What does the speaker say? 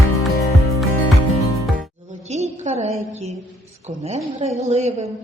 В золотій кареті з конем грайливим.